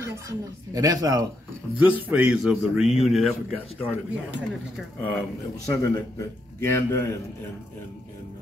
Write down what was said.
And that's how this phase of the reunion effort got started again. It was something that Ganda and